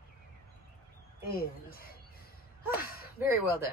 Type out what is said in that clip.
And very well done.